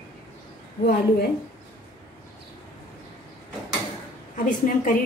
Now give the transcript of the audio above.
वो आलू है। अब इसमें हम करी।